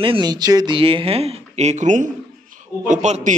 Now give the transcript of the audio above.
नीचे दिए हैं एक रूम, ऊपर तीन।